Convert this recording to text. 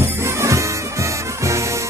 (no speech)